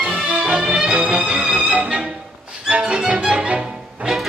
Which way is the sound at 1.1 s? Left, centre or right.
Right.